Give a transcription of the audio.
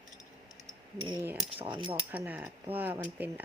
มีอักษรบอกขนาดว่ามันเป็น